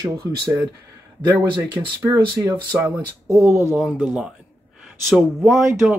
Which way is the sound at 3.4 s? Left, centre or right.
Right.